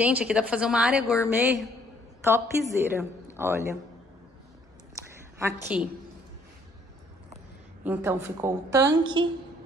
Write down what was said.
Gente, aqui dá pra fazer uma área gourmet topzera, olha. Aqui. Então, ficou o tanque.